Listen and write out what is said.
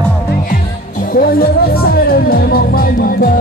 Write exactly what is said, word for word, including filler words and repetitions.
Tôi nhớ góc say đêm này mong manh.